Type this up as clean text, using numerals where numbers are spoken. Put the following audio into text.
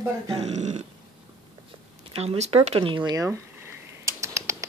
I almost burped on you, Leo.